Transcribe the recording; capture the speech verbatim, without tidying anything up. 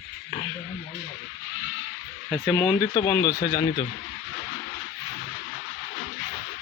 হ্যাঁ, সে মন্দির তো বন্ধ, সে জানি তো।